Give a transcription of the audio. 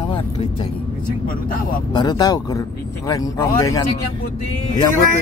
Riceng. Riceng baru tahu aku. Baru tahu ronggengan. Oh, riceng yang putih. Yang putih.